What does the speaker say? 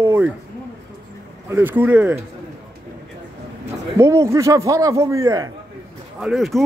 Alles Gute. Momo, grüß deinen Vater von mir. Alles Gute.